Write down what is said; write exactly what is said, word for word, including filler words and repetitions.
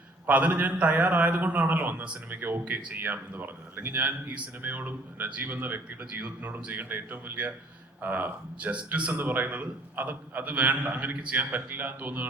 അപ്പൊ അതിന് ഞാൻ തയ്യാറായത് കൊണ്ടാണല്ലോ അന്ന് ആ സിനിമയ്ക്ക് ഓക്കെ ചെയ്യാം എന്ന് പറഞ്ഞത്. അല്ലെങ്കിൽ ഞാൻ ഈ സിനിമയോടും നജീബ് എന്ന വ്യക്തിയുടെ ജീവിതത്തിനോടും ചെയ്യേണ്ട ഏറ്റവും വലിയ ജസ്റ്റിസ് എന്ന് പറയുന്നത് അത് അത് വേണ്ട, അങ്ങനെ എനിക്ക് ചെയ്യാൻ പറ്റില്ല എന്ന് തോന്നുകയാണെങ്കിൽ.